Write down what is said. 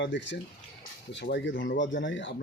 দেখছেন, তো সবাইকে ধন্যবাদ জানাই।